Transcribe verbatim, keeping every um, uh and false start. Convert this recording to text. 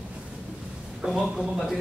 ¿Cómo, cómo mantiene?